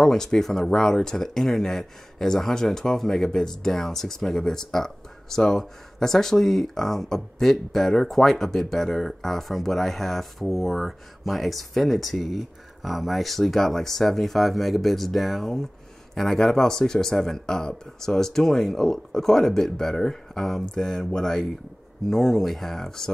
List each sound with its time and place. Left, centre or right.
0.0 s speech: centre